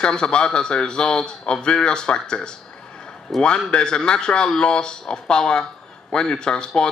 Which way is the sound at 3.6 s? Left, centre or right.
Left.